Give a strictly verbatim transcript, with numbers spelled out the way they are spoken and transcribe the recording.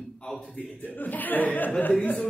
Out of it. Uh, but there is